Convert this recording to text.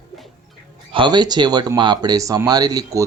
હવે છેવટમાં આપણે સમારેલી.